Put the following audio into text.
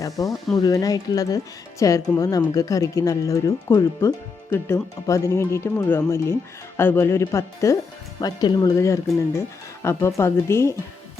അപ്പോൾ മുഴുവനായിട്ടുള്ളത് ചേർക്കുമ്പോൾ നമുക്ക് കറിക്ക് നല്ലൊരു കൊഴുപ്പ് കിട്ടും. അപ്പോൾ അതിന് വേണ്ടിയിട്ട് മുഴുവൻ മല്ലിയും അതുപോലെ ഒരു 10 വറ്റൽമുളക് ചേർക്കുന്നുണ്ട്. അപ്പോൾ പകുതി